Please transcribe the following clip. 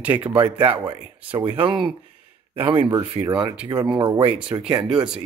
Take a bite that way. So we hung the hummingbird feeder on it to give it more weight so we can't do it so